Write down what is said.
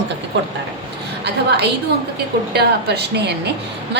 ಅಂಕಕ್ಕೆ ಕೊಡ್ತಾರೆ. ಅಥವಾ 5 ಅಂಕಕ್ಕೆ ಕೊಟ್ಟ ಪ್ರಶ್ನೆಯನ್ನೇ.